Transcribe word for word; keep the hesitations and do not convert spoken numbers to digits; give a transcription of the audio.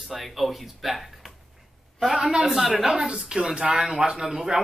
Like, oh, he's back. But I'm not just, That's not enough. I'm not just killing time and watching another movie. I